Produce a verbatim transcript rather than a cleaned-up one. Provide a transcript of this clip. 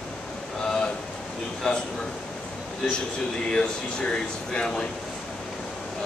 Uh, new customer, addition to the uh, C-Series family.